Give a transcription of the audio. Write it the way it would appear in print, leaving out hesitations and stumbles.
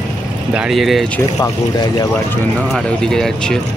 দাঁড়িয়ে রয়েছে পাগোডা যাওয়ার জন্য, আর ওদিকে যাচ্ছে।